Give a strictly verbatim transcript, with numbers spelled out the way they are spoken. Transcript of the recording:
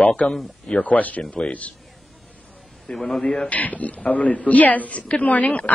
Welcome. Your question, please. Yes, good morning.